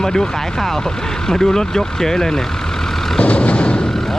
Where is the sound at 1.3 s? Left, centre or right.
Centre.